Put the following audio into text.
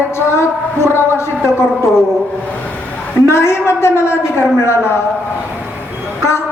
याचा पुरावा सिद्ध करतो. नाही मतदानाला अधिकार मिळाला का?